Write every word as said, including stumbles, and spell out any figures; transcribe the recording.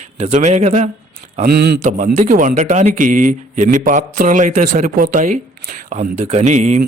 నిజమే కదా, అంతమందికి వండటానికి ఎన్ని పాత్రలైతే సరిపోతాయి? అందుకని.